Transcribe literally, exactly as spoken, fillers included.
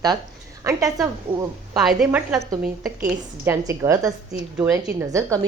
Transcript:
आणि त्याचा फायदे म्हटलात तुम्ही तर केस ज्यांचे गळत असतील, डोळ्यांची नजर कमी.